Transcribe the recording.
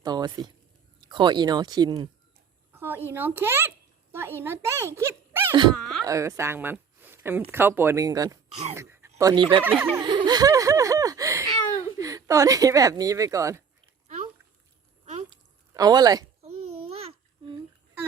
ต่อสิ คออีนอคิน คออีน้องคิดตออีน้องเต้คิดเต้ เออสร้างมัน ให้มันเข้าปหนึ่งก่อน ตอนนี้แบบนี้ ตอนนี้แบบนี้ไปก่อน เอา เอาอะไร ของหนูอ่ะ